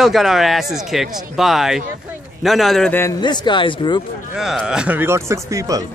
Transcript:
Got our asses kicked by none other than this guy's group. Yeah, we got 6 people.